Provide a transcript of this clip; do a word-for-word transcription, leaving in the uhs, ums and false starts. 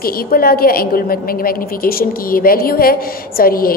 के इक्वल आ गया। Angular magnification की ये वैल्यू है, सॉरी, ये।